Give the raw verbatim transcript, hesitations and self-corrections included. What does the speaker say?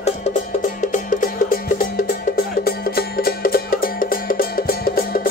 (no speech)